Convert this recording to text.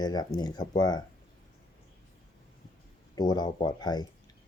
ระดับหนึ่งครับว่า ตัวเราปลอดภัย